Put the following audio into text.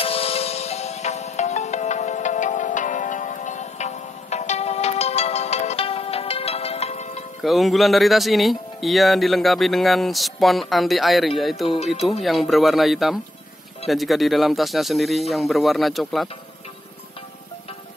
Keunggulan dari tas ini, ia dilengkapi dengan spons anti air, yaitu itu yang berwarna hitam, dan jika di dalam tasnya sendiri yang berwarna coklat.